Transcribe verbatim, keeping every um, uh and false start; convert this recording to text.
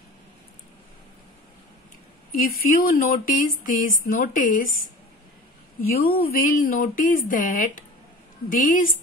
If you notice this notice, you will notice that these.